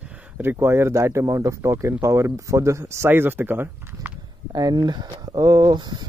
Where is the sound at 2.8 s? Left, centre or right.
Right.